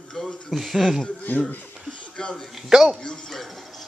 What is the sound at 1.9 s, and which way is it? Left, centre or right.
Speech, centre.